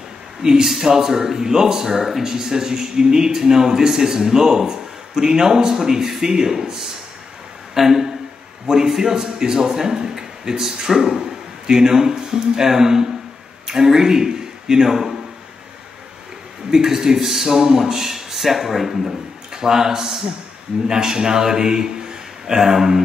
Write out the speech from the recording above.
He tells her he loves her, and she says, you need to know this isn't love. But he knows what he feels, and what he feels is authentic. It's true, do you know? And really, you know, because they've so much separating them, class, nationality,